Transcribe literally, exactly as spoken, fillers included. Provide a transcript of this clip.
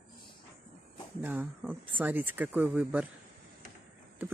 Да, вот посмотрите, какой выбор.